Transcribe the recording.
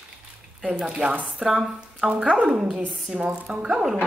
E la piastra. Ha un cavo lunghissimo, ha un cavo lunghissimo.